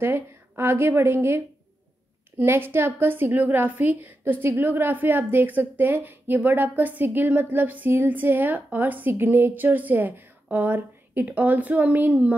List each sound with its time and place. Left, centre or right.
0.0 s a woman's voice: right